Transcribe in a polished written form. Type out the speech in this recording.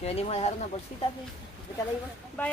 Que venimos a dejar una bolsita, ¿sí? Explícale ahí, vos.